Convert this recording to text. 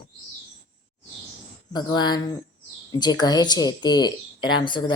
ભગવાન જે કહે છે તે રામસુખદાસ.